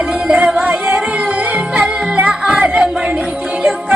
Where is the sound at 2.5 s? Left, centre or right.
Centre.